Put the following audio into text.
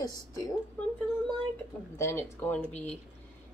A stew, I'm feeling like, then it's going to be